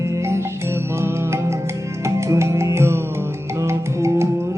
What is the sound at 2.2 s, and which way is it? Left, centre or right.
Music, right.